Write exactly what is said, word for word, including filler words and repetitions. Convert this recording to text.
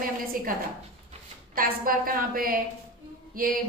हमने सीखा था। टास्क बार कहाँ पे है ये।